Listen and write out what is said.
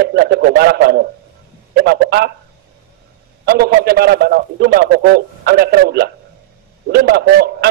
E tɛna se k'o baara faamu. E b'a fɔ a an ko forcé baara banna, u dun b'a fɔ ko an ka siraw dilan, u dun b'a fɔ.